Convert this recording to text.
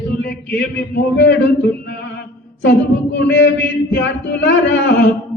చేతులెక్కి మిమ్ము వేడుతున్నా, చదువుకునే విద్యార్థులారా.